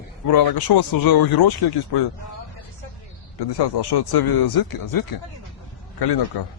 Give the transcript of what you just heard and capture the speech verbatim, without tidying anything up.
Бранок, а що у вас вже огірочки якісь по п'ятдесят, а що це ві- звідки? Звідки? Каліновка.